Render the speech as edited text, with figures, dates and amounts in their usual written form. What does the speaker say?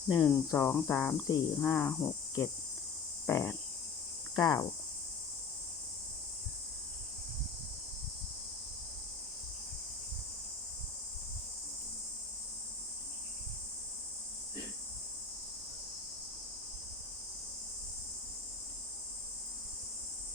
1 2 3 4 5 6 7 8 9